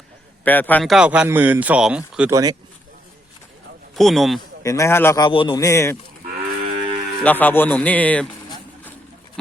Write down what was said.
8,000 9,000 12,000คือตัวนี้ ผู้หนุ่มเห็นไหมฮะ ราคาวัวหนุ่มนี่ ราคาวัวหนุ่มนี่